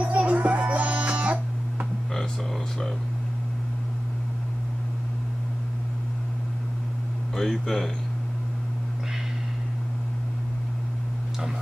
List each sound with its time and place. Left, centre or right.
0.0 s music: right
7.3 s speech: centre